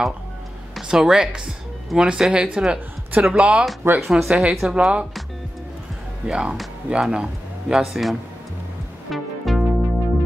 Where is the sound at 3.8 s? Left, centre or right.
Right.